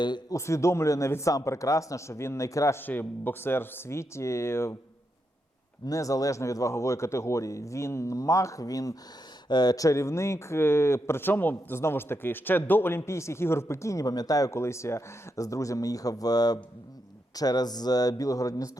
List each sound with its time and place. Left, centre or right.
0.3 s speech: left
2.7 s speech: left
5.8 s speech: left
9.5 s speech: left
14.5 s speech: left